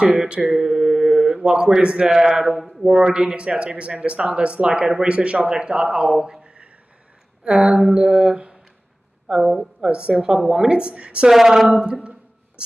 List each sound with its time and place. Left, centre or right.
0.5 s mantra: centre
1.3 s speech: centre
2.5 s speech: centre
2.9 s speech: right
6.4 s a sound: right
7.4 s mantra: right
9.3 s a woman's voice: centre
9.8 s speech: right
11.2 s a woman's voice: centre
11.8 s speech: right